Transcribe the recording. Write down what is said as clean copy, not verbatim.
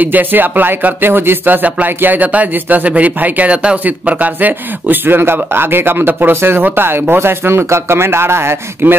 जैसे अप्लाई करते हो, जिस तरह से अप्लाई किया जाता है, जिस तरह से वेरीफाई किया जाता है, उसी प्रकार से उस स्टूडेंट का आगे का मतलब प्रोसेस होता है। बहुत सारे स्टूडेंट का कमेंट आ रहा है कि मेरा।